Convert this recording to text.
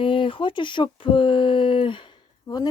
Хочу, щоб вони.